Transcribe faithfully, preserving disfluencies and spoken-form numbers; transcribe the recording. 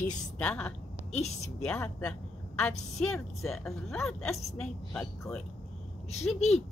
Чиста и свята, а в сердце радостный покой. Живите.